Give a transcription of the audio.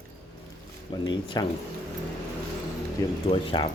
วันนี้ช่าง เตรียมตัวฉาบ